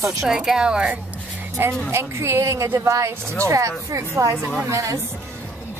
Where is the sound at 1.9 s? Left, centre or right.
Right.